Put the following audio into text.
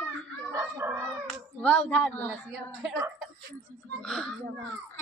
वाह उधार।